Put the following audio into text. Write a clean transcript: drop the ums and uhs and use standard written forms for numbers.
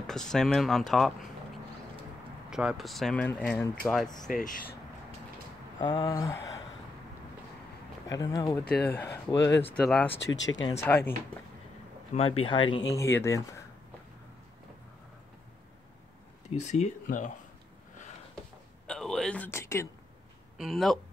Persimmon on top, dry persimmon and dry fish. I don't know where is the last two chickens hiding. It might be hiding in here then. Do you see it? No. Where's the chicken? Nope.